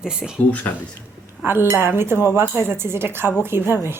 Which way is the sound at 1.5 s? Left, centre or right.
Right.